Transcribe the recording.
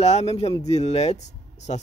La, menm jan m di let's, sa.